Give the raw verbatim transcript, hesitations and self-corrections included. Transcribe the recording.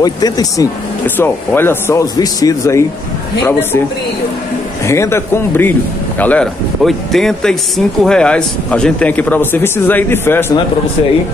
oitenta e cinco. Pessoal, olha só os vestidos aí pra você. Renda com brilho. Renda com brilho. Galera, oitenta e cinco reais a gente tem aqui pra você. Vestidos aí de festa, né? Pra você aí.